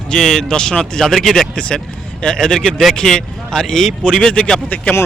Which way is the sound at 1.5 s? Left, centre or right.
Centre.